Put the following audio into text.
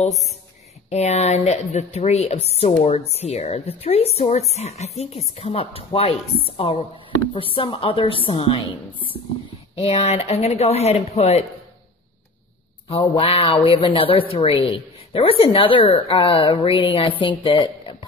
And the Three of Swords here. The Three of Swords, I think, has come up twice for some other signs. And I'm going to go ahead and put, oh, wow, we have another three. There was another reading, I think, that